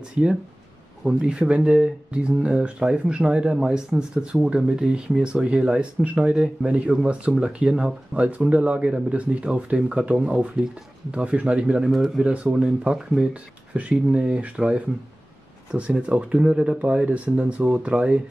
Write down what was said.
Jetzt hier. Und ich verwende diesen Streifenschneider meistens dazu, damit ich mir solche Leisten schneide, wenn ich irgendwas zum Lackieren habe, als Unterlage, damit es nicht auf dem Karton aufliegt. Und dafür schneide ich mir dann immer wieder so einen Pack mit verschiedenen Streifen. Da sind jetzt auch dünnere dabei, das sind dann so 3,